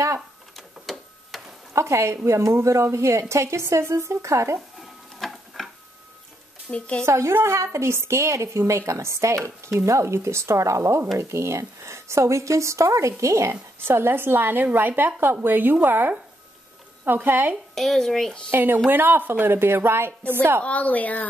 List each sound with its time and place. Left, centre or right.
0.6 s printer: centre
1.7 s a woman's voice: right
5.2 s tick-tock: centre
6.7 s speech: centre
7.1 s a woman's voice: right
13.8 s a woman's voice: right
17.7 s speech: centre
18.5 s a woman's voice: right
20.6 s a woman's voice: left